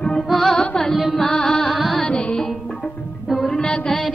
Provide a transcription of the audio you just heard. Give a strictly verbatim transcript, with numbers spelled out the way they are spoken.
ओ पल मारे दूर नगर।